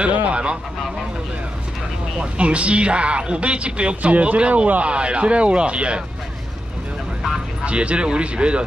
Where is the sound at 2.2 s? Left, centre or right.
Right.